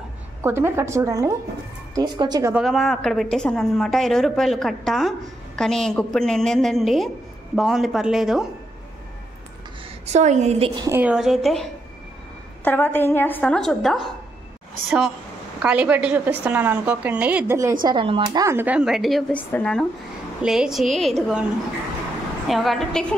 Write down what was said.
కొత్తిమీర కట్ట చూడండి, తీసుకొచ్చి గబగబా అక్కడ పెట్టేశాను అనమాట. 20 రూపాయలు కట్ట, కానీ గుప్పుడు నిండిందండి, బాగుంది, పర్లేదు. సో ఇది ఈరోజైతే. తర్వాత ఏం చేస్తానో చూద్దాం. సో ఖాళీ బెడ్ చూపిస్తున్నాను అనుకోకండి, ఇద్దరు లేచారనమాట, అందుకని బెడ్ చూపిస్తున్నాను. లేచి ఇదిగోండి, ఎందుకంటే టిఫిన్.